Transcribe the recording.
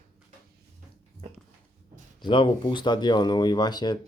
Znowu pół stadionu i właśnie.